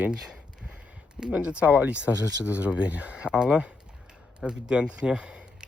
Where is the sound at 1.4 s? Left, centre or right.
Right.